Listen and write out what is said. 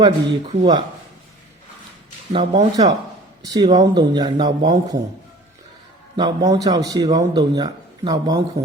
ဒီခုကနောက်ပေါင်း6ရှေ့ပေါင်း3ညနောက်ပေါင်းခွန်နောက်ပေါင်း6ရှေ့ပေါင်း3ညနောက်ပေါင်းခွန်။